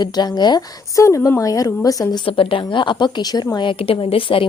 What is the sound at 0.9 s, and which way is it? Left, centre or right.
A woman's voice, left.